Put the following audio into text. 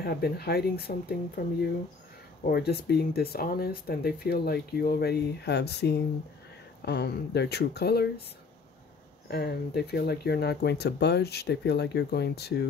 Have been hiding something from you or just being dishonest, and they feel like you already have seen their true colors, and they feel like you're not going to budge. They feel like you're going to